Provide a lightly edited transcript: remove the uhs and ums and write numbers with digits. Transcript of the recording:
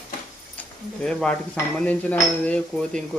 ఏ వాటికి సంబంధించిన కోతి ఇంకో.